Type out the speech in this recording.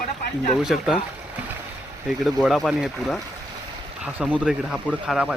तुम्ही बघू शकता, हे इकडे गोडा पाणी आहे पुरा. हा समुद्र इकडे, हा पुढे खारा पाणी.